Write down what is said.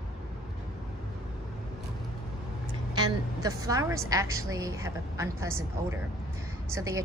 And the flowers actually have an unpleasant odor. So they